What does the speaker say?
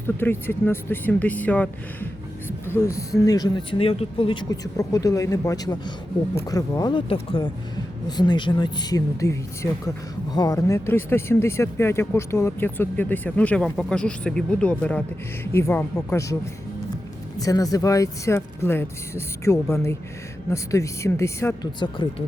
130 на 170. Знижено ціну. Я тут поличку цю проходила і не бачила. О, покривало таке знижено ціну. Дивіться, яке гарне. 375, а коштувало 550. Ну, вже вам покажу, що собі буду обирати і вам покажу. Це називається плед стьобаний на 180, тут закрито.